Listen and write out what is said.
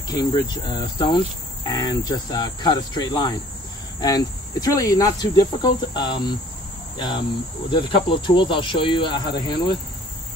Cambridge stones and just cut a straight line. And it's really not too difficult. There's a couple of tools I'll show you how to handle it.